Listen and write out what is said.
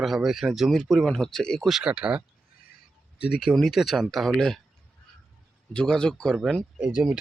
হবে। এখানে জমির পরিমাণ হচ্ছে 21 কাঠা। যদি কেউ নিতে চান তাহলে যোগাযোগ করবেন। এই জমিটা।